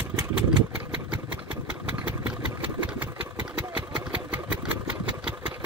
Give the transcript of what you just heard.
(no speech)